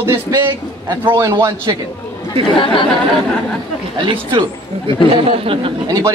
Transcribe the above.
This big and throw in one chicken. At least two. Anybody?